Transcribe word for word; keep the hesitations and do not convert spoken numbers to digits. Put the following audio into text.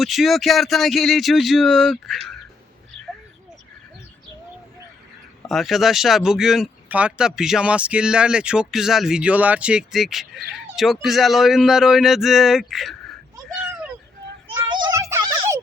Uçuyor kertenkele çocuk. Arkadaşlar bugün parkta pijamaskelilerle çok güzel videolar çektik. Çok güzel oyunlar oynadık. Arkadaşlar bakın.